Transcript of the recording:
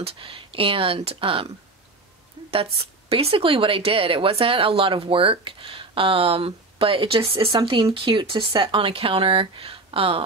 And that's basically what I did. It wasn't a lot of work, but it just is something cute to set on a counter.